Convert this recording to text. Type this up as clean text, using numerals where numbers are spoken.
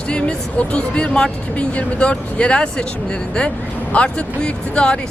Geçtiğimiz 31 Mart 2024 yerel seçimlerinde artık bu iktidarı